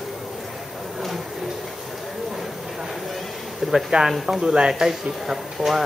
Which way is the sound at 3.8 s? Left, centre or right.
Centre.